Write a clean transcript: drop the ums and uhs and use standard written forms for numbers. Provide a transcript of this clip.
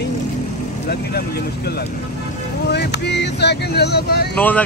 लग नहीं रहा मुझे, मुश्किल लग रहा है। ओए, 20 सेकंड रजा भाई। 9।